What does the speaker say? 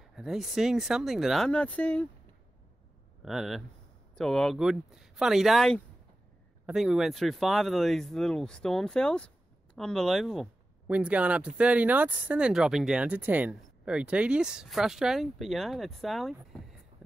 Are they seeing something that I'm not seeing? I don't know. It's all good. Funny day. I think we went through 5 of these little storm cells. Unbelievable. Wind's going up to 30 knots and then dropping down to 10. Very tedious, frustrating, but you know, that's sailing.